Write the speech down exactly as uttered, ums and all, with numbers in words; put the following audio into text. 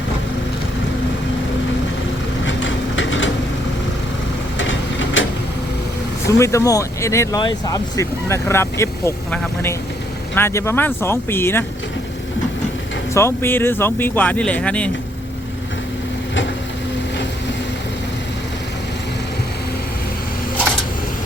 ซูมิโตโม เอ็น เอช ร้อยสามสิบนะครับ เอฟ หก นะครับคันนี้ น่าจะประมาณ สอง ปีนะ สอง ปีหรือ สอง ปีกว่านี่แหละคันนี้